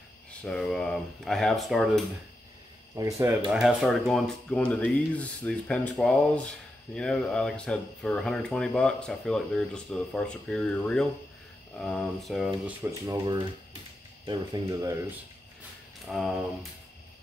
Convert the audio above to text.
So I have started, like I said, I have started going to these Penn Squalls. You know, like I said, for 120 bucks, I feel like they're just a far superior reel. So I'm just switching over everything to those.